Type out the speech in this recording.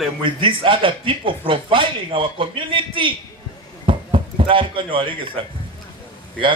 With these other people profiling our community. Ntari konyora egesaku. Tiga.